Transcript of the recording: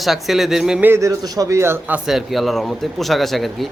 ছেলেদের মেয়েদেরও তো সবই আছে আর কি, আল্লাহর রহমতে পোশাক আশাক আর কি।